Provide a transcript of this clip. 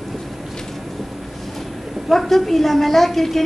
واكتب إلى ملاك.